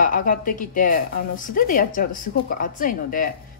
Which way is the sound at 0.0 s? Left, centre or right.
Left.